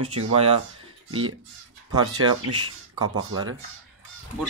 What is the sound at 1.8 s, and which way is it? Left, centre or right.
Speech, right.